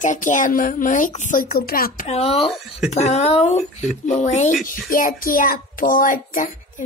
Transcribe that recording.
Aqui é a mamãe que foi comprar pão, mamãe, e aqui é a porta.